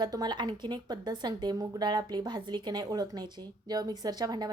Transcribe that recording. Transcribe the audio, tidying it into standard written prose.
तुम्हाला आणखीन एक पद्धत सांगते, मूग डाळ आपली भाजली की नाही ओळखण्याची. जेव्हा मिक्सरच्या भांड्यामध्ये.